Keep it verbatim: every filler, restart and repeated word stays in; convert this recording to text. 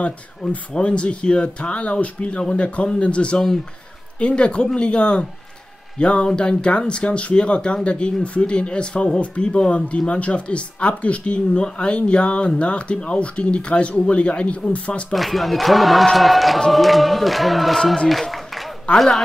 Und freuen sich hier. Thalau spielt auch in der kommenden Saison in der Gruppenliga. Ja, und ein ganz, ganz schwerer Gang dagegen für den S V Hofbieber. Die Mannschaft ist abgestiegen, nur ein Jahr nach dem Aufstieg in die Kreisoberliga. Eigentlich unfassbar für eine tolle Mannschaft, aber sie werden wiederkommen, das sind sich alle